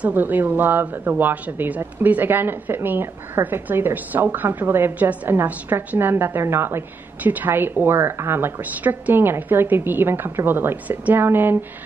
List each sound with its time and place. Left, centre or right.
0.0 s speech: right